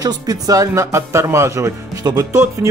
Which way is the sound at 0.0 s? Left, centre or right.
Right.